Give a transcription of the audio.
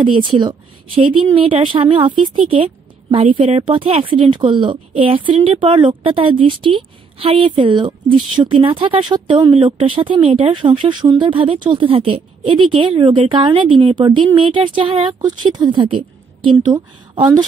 দিয়েছিল। সেই দিন মেয়েটার স্বামী অফিস থেকে বাড়ি ফেরার পথে অ্যাক্সিডেন্ট করলো। এই অ্যাক্সিডেন্টের পর লোকটা তার দৃষ্টি হারিয়ে ফেললো। দৃষ্টিশক্তি না থাকা সত্ত্বেও লোকটার সাথে মেয়েটার সংসার সুন্দরভাবে চলতে থাকে। এদিকে রোগের কারণে দিনের পর দিন মেয়েটার চেহারা কুৎসিত হতে থাকে, কিন্তু অন্ধ।